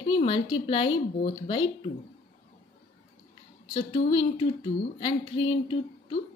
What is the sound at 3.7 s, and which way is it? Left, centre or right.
A woman's voice, left.